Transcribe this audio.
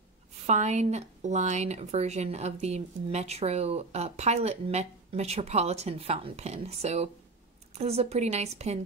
Fine line version of the Pilot Metropolitan fountain pen. So this is a pretty nice pen.